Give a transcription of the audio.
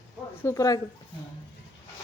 சூப்பராக இருக்குது.